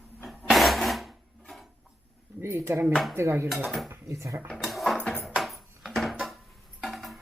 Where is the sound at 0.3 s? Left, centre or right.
Centre.